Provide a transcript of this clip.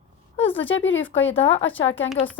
Hızlıca bir yufkayı daha açarken göster.